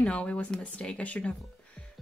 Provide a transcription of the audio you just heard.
No, it was a mistake. I shouldn't have.